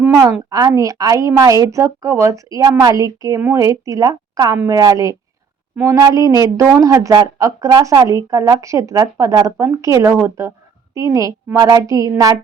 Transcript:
मग आणि आई मायेचं कवच या मालिकेमुळे तिला काम मिळाले. मोनालीने 2011 साली कलाक्षेत्रात पदार्पण केलं होतं. तिने मराठी.